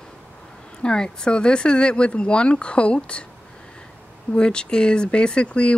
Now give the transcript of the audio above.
Alright, so this is it with one coat, which is basically